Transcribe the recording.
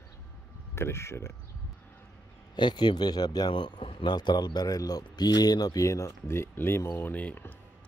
crescere. E qui invece abbiamo un altro alberello pieno pieno di limoni.